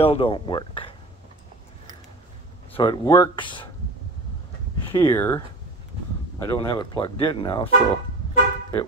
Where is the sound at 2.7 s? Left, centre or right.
Centre.